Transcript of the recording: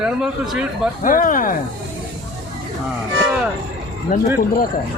ಹೆಣ್ಮಕ್ಳು ಸೀಟ್ ಬರ್ತೀವಿ. ನನ್ನ ಕುಂದ್ರಕ.